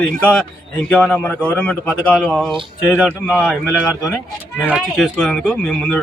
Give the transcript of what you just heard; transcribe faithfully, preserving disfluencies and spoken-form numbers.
ఇంకా ఇంకేమైనా మన గవర్నమెంట్ పథకాలు చేయదంటే మా ఎమ్మెల్యే గారితో మేము వచ్చి చేసుకునేందుకు మేము ముందు.